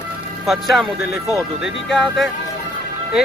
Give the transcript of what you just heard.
Facciamo delle foto dedicate e